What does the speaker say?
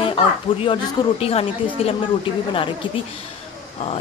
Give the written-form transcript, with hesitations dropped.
और पूरी, और जिसको रोटी खानी थी उसके लिए हमने रोटी भी बना रखी थी।